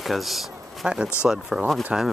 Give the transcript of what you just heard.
Because I haven't sled for a long time.